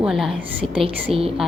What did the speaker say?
Wala si Trixie.